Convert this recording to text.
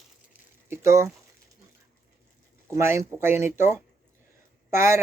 Ito, kumain po kayo nito para